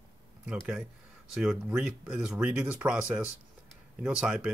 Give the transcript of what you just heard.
Okay, so you'll just redo this process, and you'll type in.